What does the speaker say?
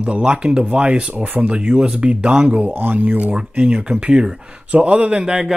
The locking device or from the USB dongle in your computer. So other than that,